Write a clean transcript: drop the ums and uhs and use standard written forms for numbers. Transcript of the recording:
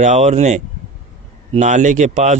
Driver ने नाले के पास।